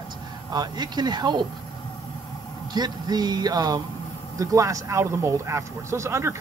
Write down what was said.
It can help get the glass out of the mold afterwards. So it's